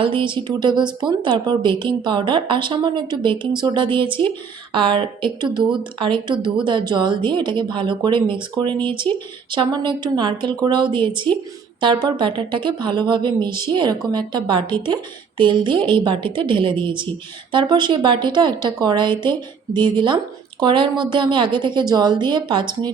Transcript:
দিয়েছি 2 table spoon, তারপর baking powder আর সামান্য একটু বেকিং সোডা দিয়েছি, আর একটু দুধ আর জল দিয়ে এটাকে ভালো করে মিক্স করে নিয়েছি। সামান্য একটু নারকেল কোড়াও দিয়েছি। তারপর ব্যাটারটাকে ভালোভাবে মিশিয়ে এরকম একটা বাটিতে তেল দিয়ে এই বাটিতে ঢেলে দিয়েছি। তারপর সেই বাটিটা একটা কড়াইতে দিয়ে দিলাম। কড়াইয়ের মধ্যে আমি আগে থেকে জল দিয়ে 5 মিনিট।